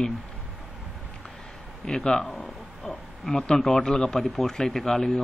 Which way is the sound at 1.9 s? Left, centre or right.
Centre.